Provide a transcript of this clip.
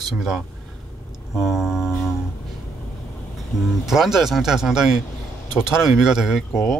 있습니다. 불안자의 상태가 상당히 좋다는 의미가 되겠고.